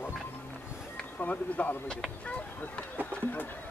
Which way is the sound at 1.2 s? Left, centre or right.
Left.